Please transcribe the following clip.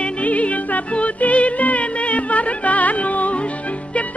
Που τη λένε Βαρτανούς. Και